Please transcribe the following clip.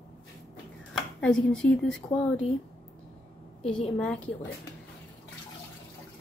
As you can see, this quality is immaculate.